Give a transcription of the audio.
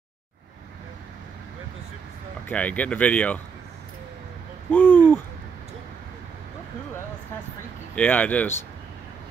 Okay, getting the video. Woo! Woohoo, that was kind of freaky. Yeah, it is.